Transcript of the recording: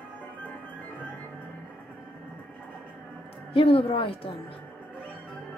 Ge mig några bra item.